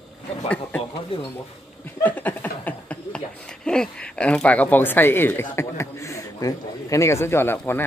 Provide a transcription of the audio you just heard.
ปลากระป๋องเขาเรื่องหมด ปลากระป๋องใส่อีก แค่นี้ก็สุดยอดแล้ว พอหน้า